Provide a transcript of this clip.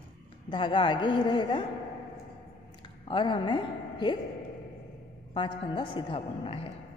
धागा आगे ही रहेगा और हमें फिर 5 फंदा सीधा बुनना है।